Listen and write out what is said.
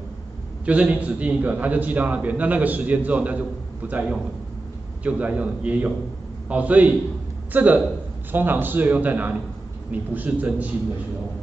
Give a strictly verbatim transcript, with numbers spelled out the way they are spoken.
就是你指定一个，他就寄到那边，那那个时间之后，那就不再用了，就不再用了，也有。好，所以这个通常适用在哪里？你不是真心的时候。